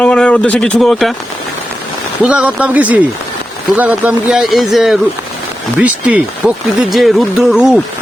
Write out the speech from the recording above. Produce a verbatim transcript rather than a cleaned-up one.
জনগণের উদ্দেশ্যে কিছু একটা। পূজা করতাম গেছি, পূজা করতাম গিয়া এই যে রু- বৃষ্টি, প্রকৃতির যে রুদ্র রূপ।